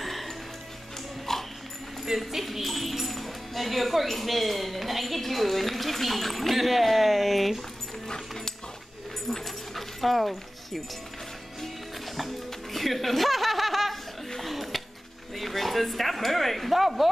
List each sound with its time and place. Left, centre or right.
0.0 s music: centre
1.3 s dog: centre
2.1 s speech: centre
9.3 s dog: centre
12.7 s chuckle: centre
14.4 s a sound: centre
15.3 s speech: centre